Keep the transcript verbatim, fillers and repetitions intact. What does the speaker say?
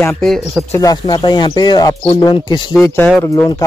यहाँ पे सबसे लास्ट में आता है यहाँ पे आपको लोन किस लिए चाहिए और लोन का।